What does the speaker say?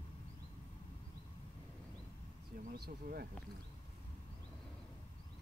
Het is jammer dat het zo ver weg is, maar...